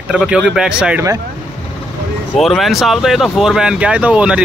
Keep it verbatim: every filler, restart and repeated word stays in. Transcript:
क्योंकि back side में foreman साहब, तो ये तो फोरमैन क्या है, तो ओनर।